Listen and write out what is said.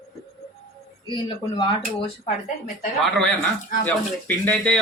దీంట్లో కొన్ని వాటర్ పోసి పడితే మెత్తగా. వాటర్ పోయన్నా? కొన్ని పోయి. పిండి అయితే.